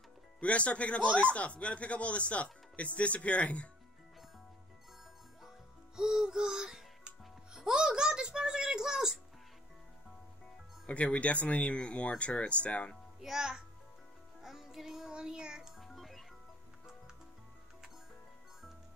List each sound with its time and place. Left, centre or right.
0.4 s speech: left
5.9 s music: centre
10.9 s speech: left
13.2 s a child's voice: centre
14.4 s music: centre
15.8 s music: centre